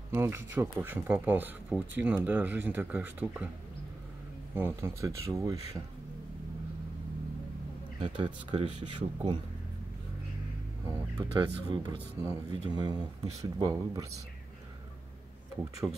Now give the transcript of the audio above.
Ну, вот жучок, в общем, попался в паутину, да, жизнь такая штука. Вот, он, кстати, живой еще. Это, скорее всего, щелкун. Вот, пытается выбраться, но, видимо, ему не судьба выбраться. Паучок.